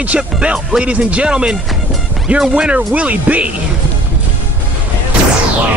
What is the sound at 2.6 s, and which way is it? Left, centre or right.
Speech, right.